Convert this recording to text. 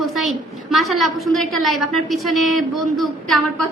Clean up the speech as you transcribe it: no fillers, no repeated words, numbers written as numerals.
হোসাইন, মাশাআল্লাহ আপু সুন্দর একটা লাইভ, আপনার পিছনে বন্দুকটা আমার।